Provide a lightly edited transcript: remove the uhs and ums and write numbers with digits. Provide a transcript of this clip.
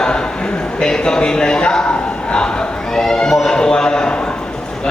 เป็นกบิลยักษ์ ครับ หมดตัวแล้ว